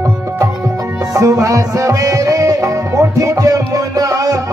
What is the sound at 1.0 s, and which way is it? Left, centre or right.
Music, right.